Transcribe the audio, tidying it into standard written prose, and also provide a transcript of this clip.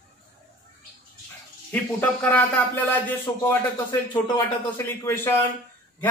ही put up करा. आता आपल्याला जे सोपं वाटत असेल, छोटं वाटत असेल इक्वेशन. घ्या.